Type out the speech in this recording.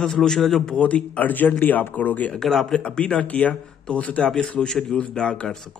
Solution है जो बहुत ही अर्जेंटली आप करोगे। अगर आपने अभी ना किया तो हो सकता है आप ये सोल्यूशन यूज ना कर सको।